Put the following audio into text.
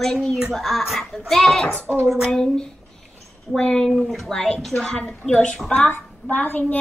When you are at the vet or when like you're bathing.